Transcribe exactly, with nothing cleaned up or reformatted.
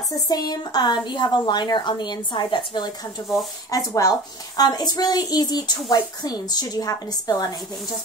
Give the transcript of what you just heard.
It's the same. Um, you have a liner on the inside that's really comfortable as well. Um, it's really easy to wipe clean should you happen to spill on anything. Just